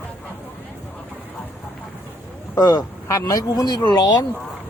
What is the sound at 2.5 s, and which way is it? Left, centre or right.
Speech, left.